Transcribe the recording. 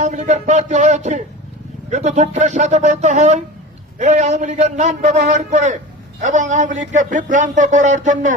আওয়ামী লীগের প্রার্থী হয়েছি, কিন্তু দুঃখের সাথে বলতে হয়, এই আওয়ামী লীগের নাম ব্যবহার করে এবং আওয়ামী লীগকে বিভ্রান্ত করার জন্য।